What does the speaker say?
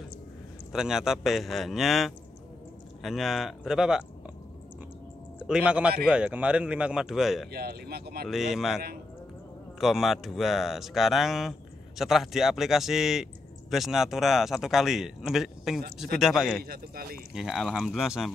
Ternyata pH-nya hanya berapa, Pak? 5,2 ya, kemarin 5,2 ya. Ya, 5,2. 5,2. Sekarang setelah diaplikasi Best Natura satu kali, sepindah, Pak ya? Satu kali. Ya, alhamdulillah.